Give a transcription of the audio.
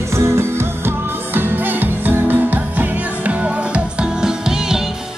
Across the nation, a chance for folks to meet.